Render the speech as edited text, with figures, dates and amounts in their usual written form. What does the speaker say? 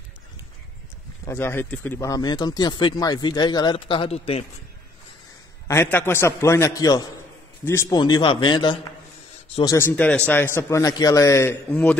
Fazer a retífica de barramento. Eu não tinha feito mais vídeo aí, galera, por causa do tempo. A gente tá com essa plana aqui, ó, disponível à venda. Se você se interessar, essa plana aqui, ela é um modelo.